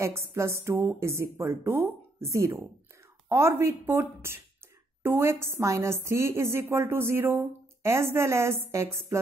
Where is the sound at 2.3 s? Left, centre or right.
Right.